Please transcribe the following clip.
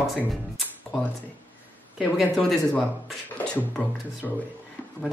Unboxing quality. Okay, we can throw this as well. Too broke to throw it. But